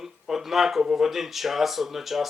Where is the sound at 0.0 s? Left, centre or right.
Centre.